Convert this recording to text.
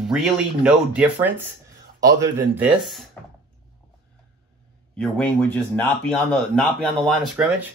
Really no difference other than this. Your wing would just not be on the line of scrimmage.